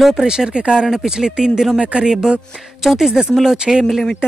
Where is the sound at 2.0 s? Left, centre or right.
Centre.